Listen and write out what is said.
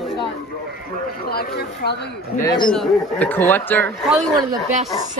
We got Collector, probably the Collector. Probably one of the best.